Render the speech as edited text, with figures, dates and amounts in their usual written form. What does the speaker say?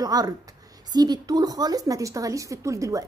العرض، سيبي الطول خالص، ما تشتغليش في الطول دلوقتي.